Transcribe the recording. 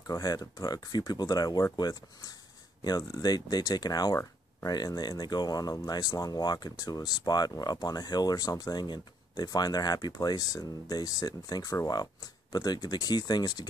Go ahead. A few people that I work with, you know, they take an hour, right? And they go on a nice long walk into a spot or up on a hill or something, and they find their happy place and they sit and think for a while. But the key thing is to